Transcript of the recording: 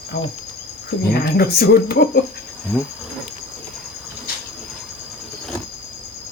เอาคือมีหางดอกสูตรปู หืม